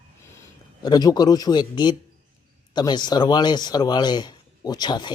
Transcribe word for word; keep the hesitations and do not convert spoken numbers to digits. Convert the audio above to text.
રજૂ કરું છું એક ગીત, તમે સરવાળે સરવાળે ઓછા થઈ.